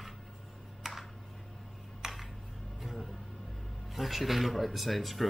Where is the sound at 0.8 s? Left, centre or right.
Centre.